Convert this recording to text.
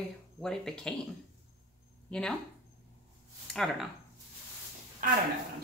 What it became, you know? I don't know. I don't know what I'm